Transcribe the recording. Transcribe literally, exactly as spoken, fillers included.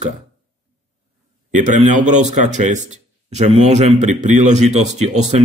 Je pre mňa obrovská česť, že môžem pri príležitosti.